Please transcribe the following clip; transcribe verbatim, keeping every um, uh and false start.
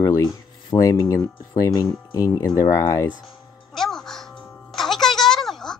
Really, flaming in, flaming in their eyes. でも、大会があるのよ。